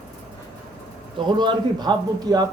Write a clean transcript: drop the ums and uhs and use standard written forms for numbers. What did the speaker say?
তখন ও আর কি ভাববো কি।